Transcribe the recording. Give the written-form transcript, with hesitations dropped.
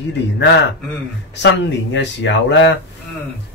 年啦，新年嘅時候咧。